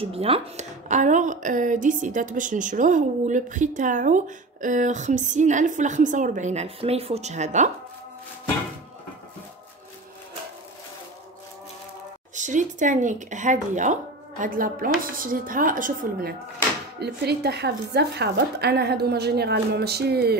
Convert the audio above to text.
Bien. Alors décidات باش نشروه، و le prix تاعو 50,000 ولا 45,000، ما يفوتش هذا. شريت تاني هديه هاد la planche شريتها. شوفوا البنات ال prix تاعها بزاف حابط. أنا هادو ما généralement ماشي.